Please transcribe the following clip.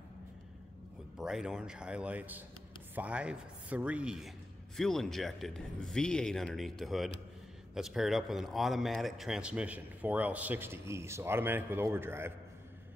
With bright orange highlights, 5.3 fuel injected V8 underneath the hood. That's paired up with an automatic transmission, 4L60E, so automatic with overdrive.